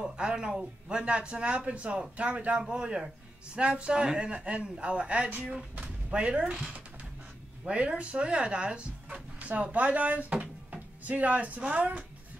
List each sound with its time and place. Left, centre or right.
0.0 s speech: centre
7.6 s speech: right